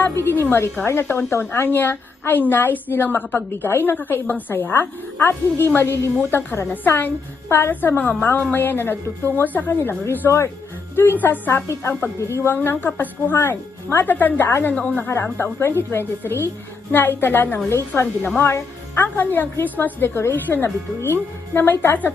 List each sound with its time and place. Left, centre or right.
0.2 s a woman's voice: left
10.1 s a woman's voice: left
14.7 s a woman's voice: centre
15.0 s a woman's voice: left
19.0 s a woman's voice: left
20.1 s a woman's voice: left